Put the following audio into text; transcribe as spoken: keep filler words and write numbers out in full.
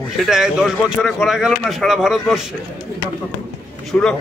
সেটা দশ বছরে করা গেল না সারা ভারতবর্ষে। সুরক্ষা।